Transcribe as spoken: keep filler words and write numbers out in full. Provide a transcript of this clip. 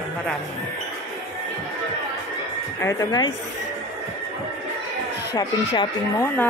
Marami. Ito guys. Shopping shopping muna.